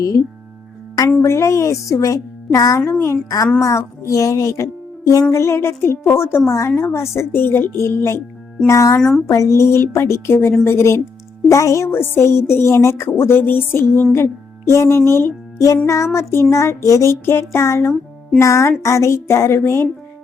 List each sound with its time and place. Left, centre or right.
1.2 s speech: left
2.8 s a woman's voice: left
3.2 s a woman's voice: left
3.6 s a woman's voice: left
9.0 s speech: centre
9.2 s a woman's voice: left
16.1 s a woman's voice: left